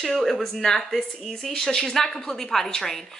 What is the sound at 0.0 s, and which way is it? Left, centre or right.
A woman's voice, centre.